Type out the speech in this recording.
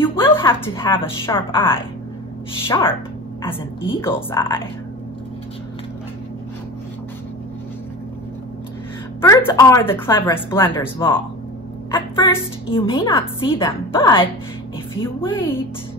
You will have to have a sharp eye, sharp as an eagle's eye. Birds are the cleverest blenders of all. At first, you may not see them, but if you wait,